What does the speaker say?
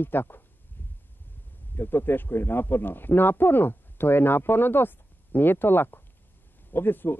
I tako. Je li to teško i naporno? Naporno, to je naporno dosta. Nije to lako. Ovdje su